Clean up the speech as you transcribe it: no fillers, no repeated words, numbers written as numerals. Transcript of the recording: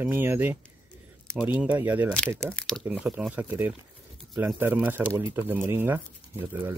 Semilla de moringa ya de la seca, porque nosotros vamos a querer plantar más arbolitos de moringa. Les regalo.